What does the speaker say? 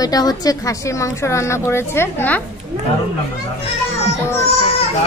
এটা হচ্ছে খাসির মাংস রান্না করেছে না? তো।